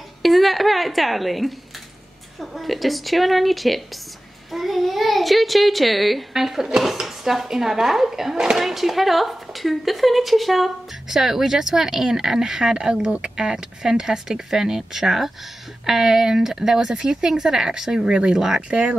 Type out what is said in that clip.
Isn't that right, darling? Just chewing on your chips. Chew, chew, chew. I'm going to put this stuff in our bag and we're going to head off to the furniture shop. So we just went in and had a look at Fantastic Furniture, and there was a few things that I actually really liked there.